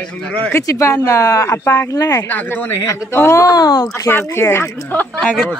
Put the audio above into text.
Kachipana apa khala? Oh, okay, okay.